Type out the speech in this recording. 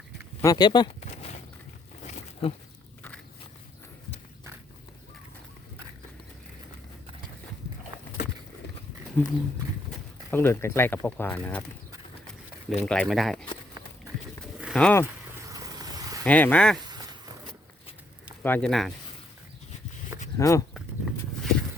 มาเก็บมา ต้องเดินใกล้ๆกับพ่อควานนะครับ เดินไกลไม่ได้ เอา แห่มา ควานจะนาน เอา